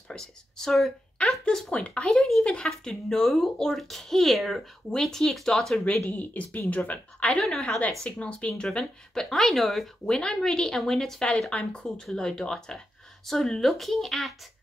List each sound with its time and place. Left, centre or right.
0.1 s a child's voice: centre
6.0 s a child's voice: left; by 9.8 s centre
10.0 s a child's voice: centre